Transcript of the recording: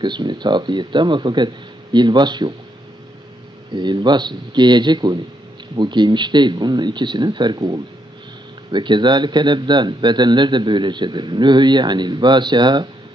Kısmını tağtiye etti ama fakat ilbas yok. İlbas giyecek onu. Bu giymiş değil. Bunun ikisinin farkı oldu. Ve kezalike lebdan, bedenler de böylecedir. Nühüye anil basiha.